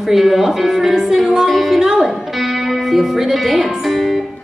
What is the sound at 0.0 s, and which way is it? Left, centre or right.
Speech, centre.